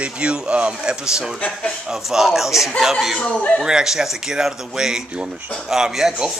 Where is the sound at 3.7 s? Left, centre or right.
Centre.